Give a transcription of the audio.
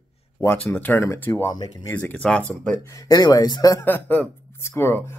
Watching the tournament too while I'm making music. It's awesome. But anyways, squirrel.